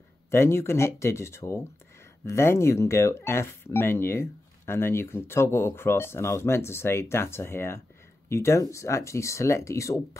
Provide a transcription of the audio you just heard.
Then you can hit digital. Then you can go F menu, and then you can toggle across, and I was meant to say data here. You don't actually select it, you sort of